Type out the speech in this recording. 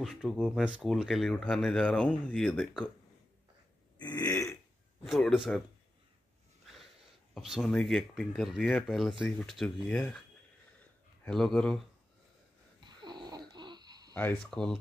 पुष्टू को मैं स्कूल के लिए उठाने जा रहा हूँ। ये देखो, ये थोड़े सा अब सोने की एक्टिंग कर रही है, पहले से ही उठ चुकी है। हेलो करो, आइस खोल।